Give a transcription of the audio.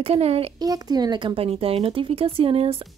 Canal y activen la campanita de notificaciones.